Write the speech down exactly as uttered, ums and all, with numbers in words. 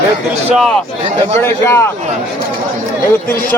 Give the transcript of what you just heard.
একত্রিশশো টাকা, একত্রিশশো।